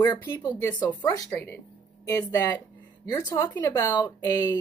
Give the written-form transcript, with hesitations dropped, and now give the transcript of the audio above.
Where people get so frustrated is that you're talking about a